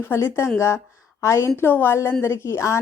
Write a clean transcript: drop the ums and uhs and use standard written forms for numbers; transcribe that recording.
ఫలితంగా ఆ ఇంట్లో వాళ్ళందరికీ.